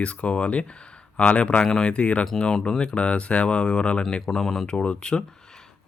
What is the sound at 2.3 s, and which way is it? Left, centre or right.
Speech, centre.